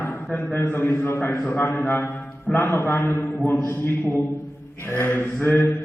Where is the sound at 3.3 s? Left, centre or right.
Left.